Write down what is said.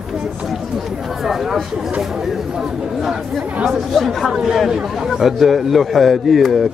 هاد اللوحة هذه.